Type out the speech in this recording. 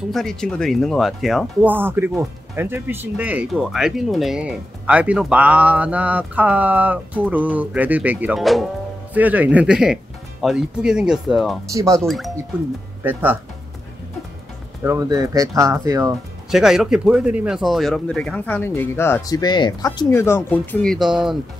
송사리 친구들이 있는 것 같아요. 와, 그리고 angelfish인데 이거 albino네. Albino 마나카푸르 redback이라고 쓰여져 있는데 이쁘게 생겼어요. 혹시 봐도 이쁜 베타. 여러분들 베타 하세요. 제가 이렇게 보여드리면서 여러분들에게 항상 하는 얘기가, 집에 파충류든 곤충이든